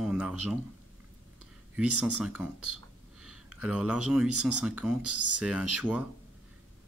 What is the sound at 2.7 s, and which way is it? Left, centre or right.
Speech, right.